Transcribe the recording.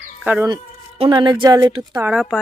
কারণ উনানের জাল একটু তাড়া পায়।